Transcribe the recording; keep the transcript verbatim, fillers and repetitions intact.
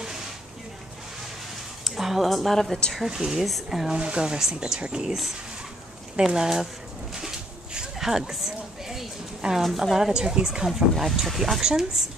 Uh, a lot of the turkeys, um, we'll go over and see the turkeys. They love hugs. Um, a lot of the turkeys come from live turkey auctions.